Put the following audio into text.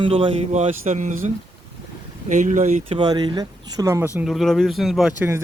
Dolayı bu ağaçlarınızın Eylül ayı itibariyle sulamasını durdurabilirsiniz. Bahçenizde.